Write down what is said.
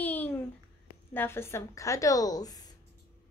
Now for some cuddles.